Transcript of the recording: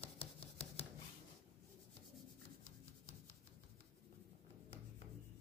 (no speech)